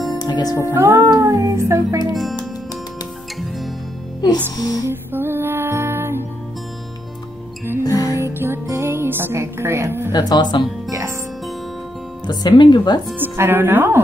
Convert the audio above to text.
I guess we'll find out. Oh, he's so pretty. Okay, Korean. That's awesome. Yes. Does Same give us? I don't know.